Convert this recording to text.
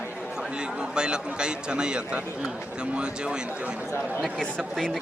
आपली बैलाकडून काही इच्छा नाही आता, त्यामुळे जे होईन ते होईन. नक्कीच सप्तहिंद.